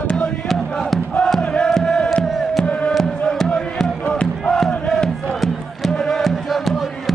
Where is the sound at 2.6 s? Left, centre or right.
Left.